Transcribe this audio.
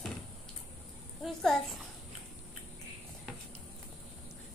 Because.